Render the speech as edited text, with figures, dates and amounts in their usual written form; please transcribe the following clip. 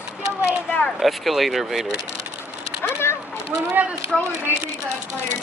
Escalator. Escalator Vader. Oh no. When we have the stroller, they take the escalator.